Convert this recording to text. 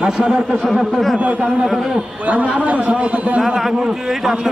আর সবাইকে সুস্বাস্থ্য বিজয় কামনা করে আমি আবার সবাইকে।